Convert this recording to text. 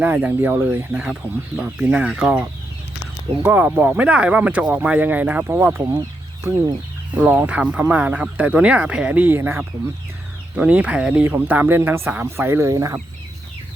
หน้าอย่างเดียวเลยนะครับ ผมรอปีหน้าก็ ผมก็บอกไม่ได้ว่ามันจะออกมายังไงนะครับ เพราะว่าผมเพิ่งลองทำพม่านะครับ แต่ตัวเนี้ยแผลดีนะครับ ผม ตัวนี้แผลดีผมตามเล่นทั้ง3ไฟเลยนะครับ